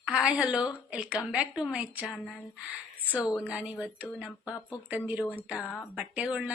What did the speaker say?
Hi, hello, welcome back to my channel. So ನಾನಿವತ್ತು ನಮ್ಮ ಪಾಪುಗೆ ತಂದಿರುವಂಥ ಬಟ್ಟೆಗಳನ್ನ.